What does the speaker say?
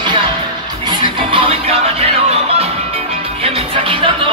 Ese poco de caballero que me está quitando.